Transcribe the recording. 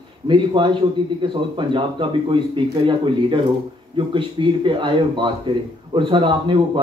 मेरी ख्वाहिश होती थी कि साउथ पंजाब का भी कोई स्पीकर या कोई लीडर हो जो कश्मीर पे आए और बात करे, और सर आपने वो।